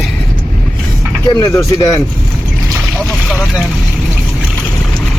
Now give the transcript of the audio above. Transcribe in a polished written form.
কেমনে ধরছি দেখেন, অবস্থাটা দেখেন।